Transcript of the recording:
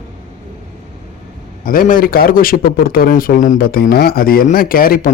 அதே மாதிரி கார்கோ ஷிப்பை பொறுத்தவரையும் சொல்லணும்னு பார்த்தீங்கன்னா அது என்ன கேரி.